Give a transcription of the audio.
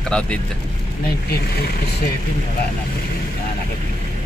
Crowded. 1987, wala na ako. Nanakit.